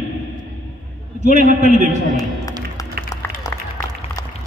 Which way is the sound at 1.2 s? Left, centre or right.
Right.